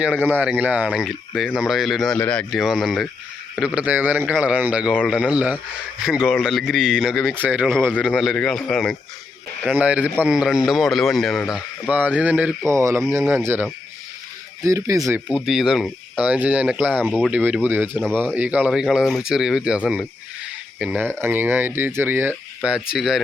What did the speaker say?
നടക്കുന്ന ആരെങ്കിലും ആണെങ്കിൽ ഇത് നമ്മുടെ കയ്യിലൊരു നല്ലൊരു ആക്റ്റീവ് വന്നിട്ടുണ്ട്. ഒരു പ്രത്യേകതരം കളറാണ്, ഗോൾഡൻ അല്ല, ഗോൾഡൻ ഗ്രീനൊക്കെ മിക്സ് ആയിട്ടുള്ള പോലത്തെ ഒരു നല്ലൊരു കളറാണ്. 2012 മോഡൽ വണ്ടിയാണ് കേട്ടോ. അപ്പോൾ ആദ്യം ഇതിന്റെ ഒരു കോലം ഞാൻ കാണിച്ചു തരാം. ഇതൊരു പീസ് പുതിയതാണ്. അതായത് വെച്ച് കഴിഞ്ഞാൽ അതിന്റെ ക്ലാമ്പ് പൊട്ടി പോയിട്ട് പുതിയ വെച്ചാണ്. അപ്പോൾ ഈ കളർ തമ്മിൽ ചെറിയ വ്യത്യാസമുണ്ട്. പിന്നെ അങ്ങിങ്ങായിട്ട് ചെറിയ പാച്ച് കാര്യം.